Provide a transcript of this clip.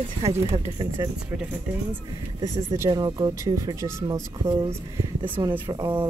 I do have different scents for different things. This is the general go-to for just most clothes. This one is for all.